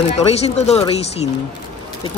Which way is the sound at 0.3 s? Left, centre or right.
Centre.